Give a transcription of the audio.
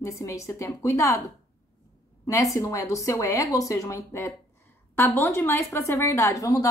Nesse mês de setembro. Cuidado, né? Se não é do seu ego, ou seja, tá bom demais para ser verdade. Vamos dar